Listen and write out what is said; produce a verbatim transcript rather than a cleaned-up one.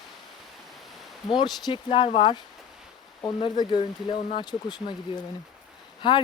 Mor çiçekler var. Onları da görüntüle. Onlar çok hoşuma gidiyor benim. Her